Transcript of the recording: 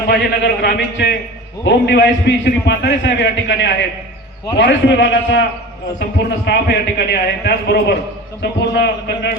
संभाजीनगर ग्रामीणचे home DySP Shri Patare साहेब या ठिकाणी आहेत. फॉरेस्ट विभागाचा संपूर्ण स्टाफ या ठिकाणी आहे. त्याचबरोबर संपूर्ण कन्नड.